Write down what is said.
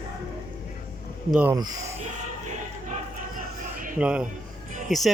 No. No.